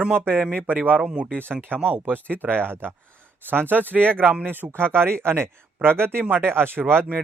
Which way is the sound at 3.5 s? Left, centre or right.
Right.